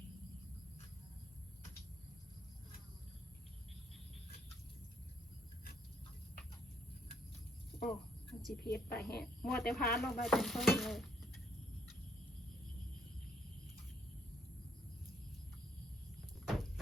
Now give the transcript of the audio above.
โอ้มันสิเผ็ดไปแฮะมัวแต่พานลงไปเป็นเพิ่มเลย